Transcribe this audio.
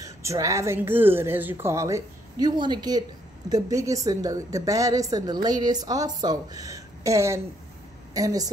Driving good, as you call it. You want to get the biggest and the baddest and the latest also. And it's